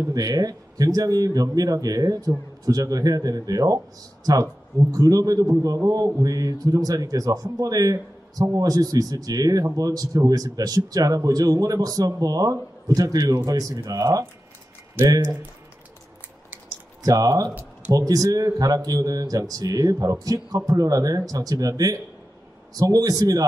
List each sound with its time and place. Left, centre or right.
0.1 s a man's voice: right
17.0 s a man's voice: right